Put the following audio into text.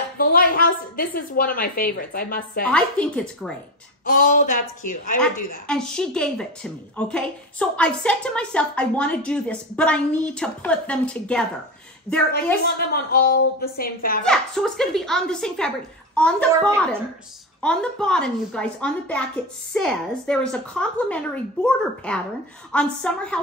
The lighthouse, this is one of my favorites, I must say. I think it's great. Oh, that's cute. I would do that. And she gave it to me, okay? So I've said to myself, I want to do this, but I need to put them together. There is, you want them on all the same fabric? Yeah, so it's going to be on the same fabric. On the bottom, you guys, on the back, it says there is a complementary border pattern on Summer House.